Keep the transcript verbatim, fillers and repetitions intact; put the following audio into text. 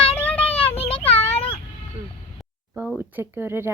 അപ്പോൾ ഉച്ചയ്ക്ക് ഒരു.